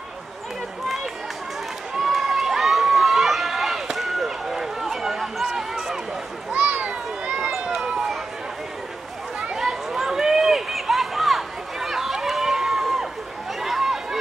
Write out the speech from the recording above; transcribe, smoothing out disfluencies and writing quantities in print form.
Sorry, I'm just gonna.